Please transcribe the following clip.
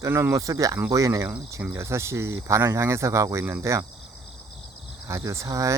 뜨는 모습이 안 보이네요. 지금 6시 반을 향해서 가고 있는데요. 아주.